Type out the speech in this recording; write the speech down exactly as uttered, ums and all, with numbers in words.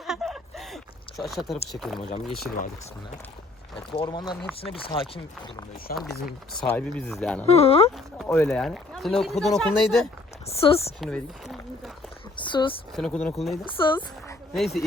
Şu aşağı tarafı çekelim hocam. Yeşil Vadi kısmına. Evet, bu ormanların hepsine bir hakim durumdayız şu an. Bizim sahibi biziz yani. Hı. Öyle yani. Senin okuduğun okul neydi? Sus. Şunu vereyim. Sus. Senin okuduğun okul neydi? Sus. Neyse.